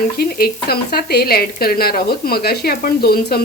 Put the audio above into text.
आणखीन 1 चमचा तेल ॲड करणार आहोत. मगाशी आपण 2 चमचे.